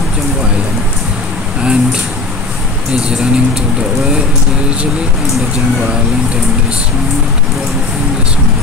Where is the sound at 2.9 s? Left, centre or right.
Centre.